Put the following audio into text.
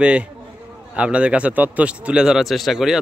আপনাদের কাছে তথ্য তুলে ধরার চেষ্টা করি।